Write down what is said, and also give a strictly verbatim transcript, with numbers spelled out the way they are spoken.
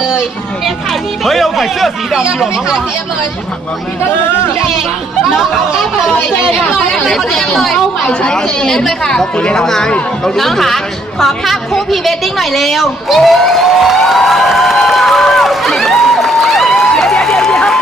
เฮ้ยเราใส่เสื้อสีดำอยู่มั้งวะ เอฟเลย น้องเอฟเลย F เลย F เลย เป้าหมายชัดเจน F เลยค่ะ เราคุยกันแล้วไงเรารู้ น้องคะขอภาพคู่พรีเวดดิ้งหน่อยเร็ว